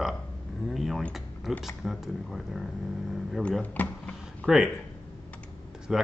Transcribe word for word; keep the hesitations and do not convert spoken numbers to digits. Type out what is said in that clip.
Yoink. Oops, that didn't quite there. There we go. Great. So that